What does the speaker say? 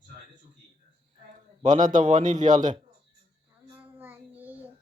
Bana da vanilyalı. Tamam anne.